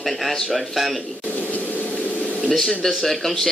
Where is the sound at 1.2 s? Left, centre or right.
Left.